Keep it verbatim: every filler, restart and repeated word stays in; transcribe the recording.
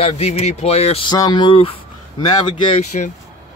Got a D V D player, sunroof, navigation.